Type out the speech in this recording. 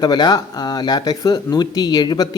വില ലാറ്റക്സ് 170.